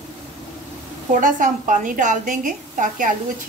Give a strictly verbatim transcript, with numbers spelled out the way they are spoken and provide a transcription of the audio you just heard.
थोड़ा सा हम पानी डाल देंगे ताकि आलू अच्छी।